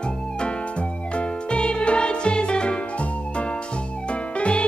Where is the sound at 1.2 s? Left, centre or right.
Left.